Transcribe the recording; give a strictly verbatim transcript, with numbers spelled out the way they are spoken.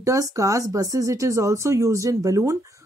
Cars, buses. It is also used in balloon.